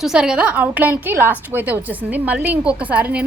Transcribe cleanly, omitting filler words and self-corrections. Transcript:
చూసారు కదా, అవుట్లైన్కి లాస్ట్కి అయితే వచ్చేసింది. మళ్ళీ ఇంకొకసారి నేను